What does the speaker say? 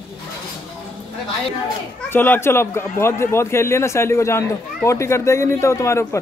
चलो अब, चलो अब बहुत बहुत खेल लिया ना, सैली को जान दो, पोटी कर देगी नहीं तो तुम्हारे ऊपर।